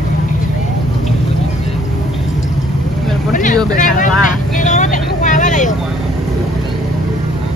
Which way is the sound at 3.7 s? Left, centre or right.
Left.